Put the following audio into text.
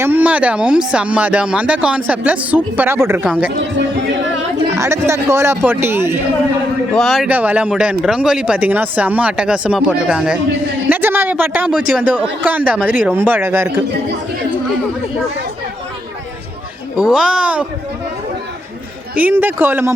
எம்மதமும் சம்மதம் அந்த கான்செப்டில் சூப்பராக போட்டிருக்காங்க. அடுத்த கோலா போட்டி வாழ்க வளமுடன். ரங்கோலி பார்த்தீங்கன்னா செம்ம அட்டகாசமாக போட்டிருக்காங்க. நிஜமாவே பட்டாம்பூச்சி வந்து உட்காந்த மாதிரி ரொம்ப அழகாக இருக்குது. வா, இந்த கோலமும்.